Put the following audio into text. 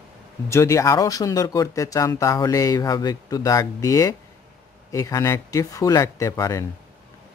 যদি আরও সুন্দর করতে চান তাহলে এইভাবে একটু দাগ দিয়ে এখানে একটি ফুল আঁকতে পারেন।